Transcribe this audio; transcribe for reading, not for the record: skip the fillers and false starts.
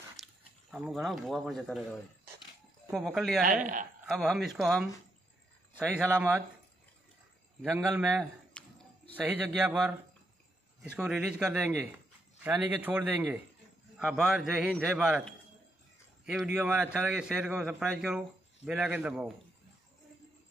हम घણા भुआ पण जता रहे को पकड़ लिया है। अब हम इसको सही सलामत जंगल में सही जगह पर इसको रिलीज कर देंगे, यानी कि छोड़ देंगे। आभार, जय हिंद, जय भारत। ये वीडियो हमारा अच्छा लगे शेयर करो, सब्सक्राइब करो, बेल आइकन दबाओ।